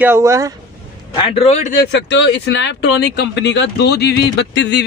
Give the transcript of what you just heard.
क्या हुआ है? एंड्रॉइड देख सकते हो, स्नैपट्रॉनिक कंपनी का 2 GB 32 GB।